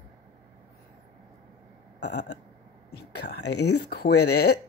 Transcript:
You guys, quit it.